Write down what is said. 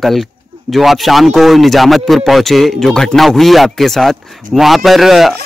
कल जो आप शाम को निजामतपुर पहुंचे, जो घटना हुई आपके साथ, वहां पर